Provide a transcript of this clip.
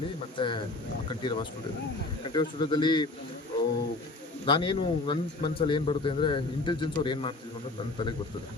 ಮತ್ತು ನಮ್ಮ ಕಂಠೀರವ ಸ್ಟುಡಿಯೋದಲ್ಲಿ. ಕಂಠೀರವ ಸ್ಟುಡಿಯೋದಲ್ಲಿ ನಾನೇನು ನನ್ನ ಮನಸ್ಸಲ್ಲಿ ಏನು ಬರುತ್ತೆ ಅಂದರೆ, ಇಂಟೆಲಿಜೆನ್ಸ್ ಅವ್ರು ಏನು ಮಾಡ್ತಿದ್ರು ಅನ್ನೋದು ನನ್ನ ತಲೆಗೆ ಬರ್ತದೆ.